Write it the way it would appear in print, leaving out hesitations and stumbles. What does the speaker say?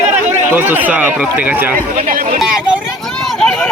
तोच उत्साह प्रत्येकाच्या.